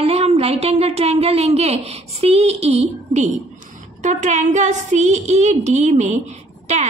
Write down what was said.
पहले हम right angle triangle लेंगे CED। तो ट्रायंगल CED में tan।